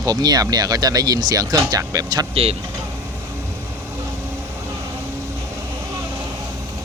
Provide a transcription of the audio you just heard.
ผมเงียบเนี่ยก็จะได้ยินเสียงเครื่องจักรแบบชัดเจน